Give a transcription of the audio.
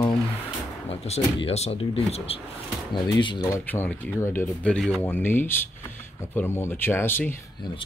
Like I said, yes, I do diesels. Now these are the electronic ear. I did a video on these. I put them on the chassis, and it's